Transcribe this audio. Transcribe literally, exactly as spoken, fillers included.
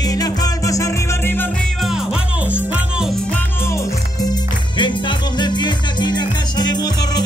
Las palmas arriba, arriba, arriba. Vamos, vamos, vamos. Estamos de fiesta aquí en la casa de Moto.